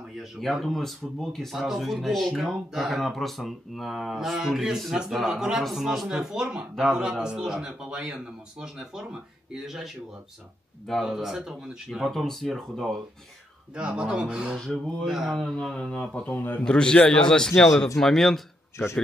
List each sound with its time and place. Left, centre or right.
0.2 s a man's voice: centre
12.1 s speech: centre
13.7 s a man's voice: centre
15.5 s a man's voice: centre
16.3 s a man's voice: left
16.6 s a man's voice: centre